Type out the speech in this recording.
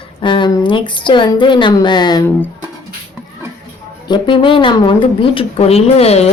Next வந்து நம்ம எப்பயுமே நம்ம வந்து பீட்ரூட் பொரியல்.